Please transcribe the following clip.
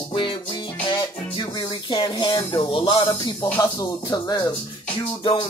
Where we at, you really can't handle. A lot of people hustle to live. You don't.